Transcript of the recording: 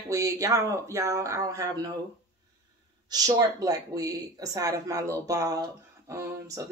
Wig, y'all, I don't have no short black wig aside of my little bob. So.